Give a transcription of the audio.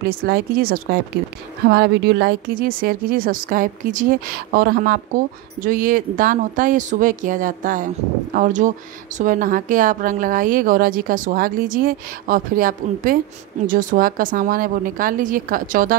Please like कीजिए, subscribe कीजिए। हमारा वीडियो लाइक कीजिए, शेयर कीजिए, सब्सक्राइब कीजिए। और हम आपको जो ये दान होता है ये सुबह किया जाता है। और जो सुबह नहा के आप रंग लगाइए, गौरा जी का सुहाग लीजिए और फिर आप उन पे जो सुहाग का सामान है वो निकाल लीजिए। 14।